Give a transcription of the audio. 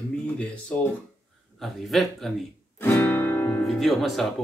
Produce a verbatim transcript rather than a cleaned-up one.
Mi leh so a ri vek ani. Video hmasa pawh.